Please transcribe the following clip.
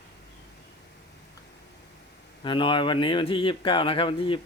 ฮานอยวันนี้วันที่ 29 นะครับวันที่